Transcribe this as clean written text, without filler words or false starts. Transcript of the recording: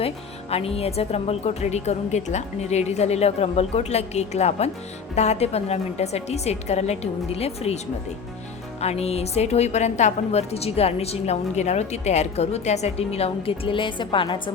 आणि याचा crumble coat ready करून घेतला आणि रेडी झालेल्या क्रम्बल कोटला केकला आपण 10 ते 15 मिनटासाठी सेट करायला ठेवून दिले फ्रीजमध्ये. आणि सेट होईपर्यंत आपण वरती जी गार्निशिंग लावून घेणार आहोत ती तयार करू. त्यासाठी मी लावून घेतलेलं आहे असं पानाचं.